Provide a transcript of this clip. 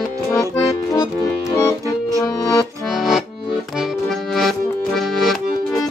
(no speech)